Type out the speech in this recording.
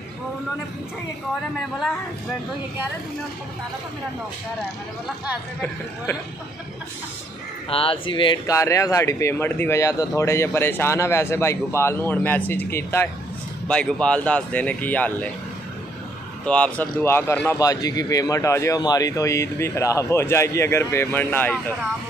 वो उन्होंने पूछा ये कौन है, मैंने बोला हस्बैंड। तो ये कह रहे तुमने उनको बताना था मेरा नौकर है। मैंने बोला ऐसे मैं क्यों बोलूं? हाँ, ਅਸੀਂ ਵੇਟ ਕਰ ਰਹੇ ਹਾਂ, ਸਾਡੀ ਪੇਮੈਂਟ ਦੀ ਵਜ੍ਹਾ ਤੋਂ ਥੋੜੇ ਜਿਹੇ ਪਰੇਸ਼ਾਨ ਆ। ਵੈਸੇ ਭਾਈ ਗੋਪਾਲ ਨੂੰ ਹੁਣ ਮੈਸੇਜ ਕੀਤਾ ਹੈ, ਭਾਈ ਗੋਪਾਲ ਦੱਸਦੇ ਨੇ ਕੀ ਹਾਲ ਹੈ। तो आप सब दुआ करना बाजी की पेमेंट आ जाए, हमारी तो ईद भी ख़राब हो जाएगी अगर पेमेंट ना आई तो। खराब।